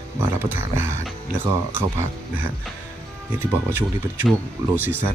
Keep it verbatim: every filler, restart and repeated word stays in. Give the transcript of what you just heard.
มารับประทานอาหารแล้วก็เข้าพักนะฮะ อย่างที่บอกว่าช่วงนี้เป็นช่วง low season.